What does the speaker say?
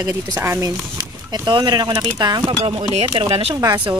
Dito sa amin. Ito, meron ako nakitang pa-promo ulit, pero wala na siyang baso.